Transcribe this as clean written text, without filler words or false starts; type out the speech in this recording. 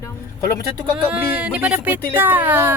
Kalau macam tu kakak beli Ni pada skuter elektrik lah.